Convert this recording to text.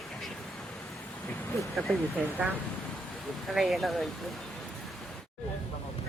กระบี่เห็นก็ ทะเลเลย